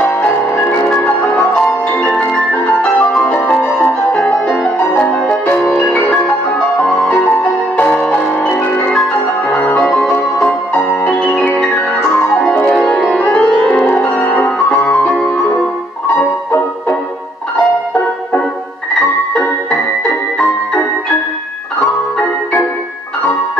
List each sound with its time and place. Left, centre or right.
0.0 s music: left
2.0 s music: centre
7.7 s music: centre
8.5 s music: centre
11.1 s music: centre
14.2 s piano: left
19.3 s music: centre